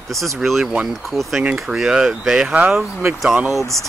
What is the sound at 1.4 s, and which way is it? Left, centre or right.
Speech, centre.